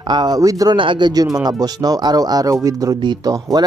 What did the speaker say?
Withdraw na agad yun mga boss, no? Araw-araw withdraw dito. Wala